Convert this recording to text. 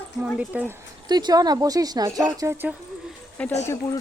মন্দিরটা। তুই চ না, বসিস না, চ চ চ। এটা হচ্ছে পুরো।